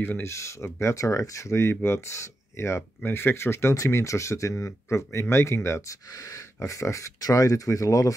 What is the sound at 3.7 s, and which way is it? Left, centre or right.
Speech, left.